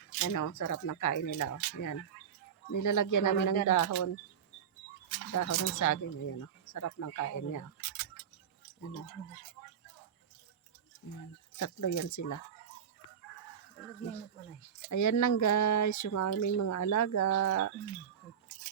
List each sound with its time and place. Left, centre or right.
0.2 s speech: left
5.3 s speech: left
11.1 s speech: left
14.8 s speech: left